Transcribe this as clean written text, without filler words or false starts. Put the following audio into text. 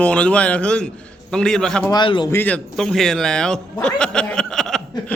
โมงแล้วด้วยแล้วซึ่งต้องรีบแล้วครับเพราะว่าหลวงพี่จะต้องเพลแล้ว ว้ายแรง